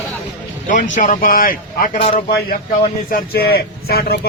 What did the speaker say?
200 रुपये, 11 रुपये, 51 सरचे, 60 रुपये.